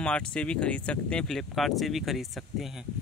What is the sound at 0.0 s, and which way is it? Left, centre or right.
Speech, left.